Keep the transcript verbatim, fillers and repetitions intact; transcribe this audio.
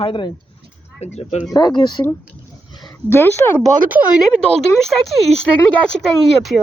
Hayır. Ver göstereyim. Gençler, barutu öyle bir doldurmuşlar ki işlerini gerçekten iyi yapıyor.